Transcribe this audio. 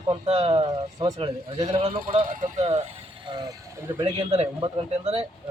ಅಂತ ಸಮಸ್ಯೆಗಳಿದೆ. ರಜೆ ದಿನಗಳಲ್ಲೂ ಕೂಡ ಅತ್ಯಂತ ಅಂದರೆ ಬೆಳಗ್ಗೆಯಿಂದಲೇ 9 ಗಂಟೆಯಿಂದಲೇ.